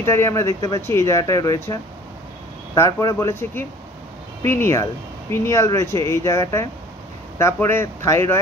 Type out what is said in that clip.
আমরা দেখতে পাচ্ছি এই জায়গাটায় রয়েছে। তারপরে বলেছে কি পিনিয়াল, পিনিয়াল রয়েছে এই জায়গাটায়। তারপরে থাইরয়েড।